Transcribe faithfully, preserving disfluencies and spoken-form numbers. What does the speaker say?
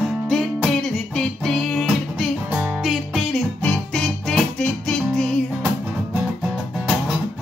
Dee dee dee dee dee dee dee dee dee dee dee dee dee dee.